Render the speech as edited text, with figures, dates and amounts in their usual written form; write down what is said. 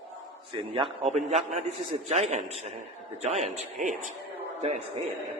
เศียรยักษ์อ๋อเป็นยักษ์นะ This is a giant นะฮะ The giant head, giant head นะ.